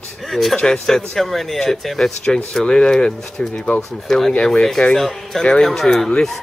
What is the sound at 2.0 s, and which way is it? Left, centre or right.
Speech, centre.